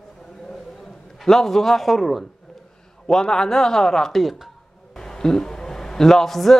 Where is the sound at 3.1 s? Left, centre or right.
Left.